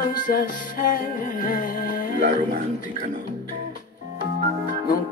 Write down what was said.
Cosa sei? La romantica notte.